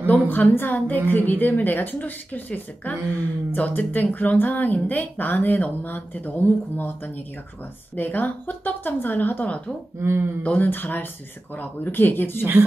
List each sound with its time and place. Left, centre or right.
0.0 s speech: left
7.9 s speech: left
9.9 s speech: right
10.4 s speech: left
10.7 s speech: left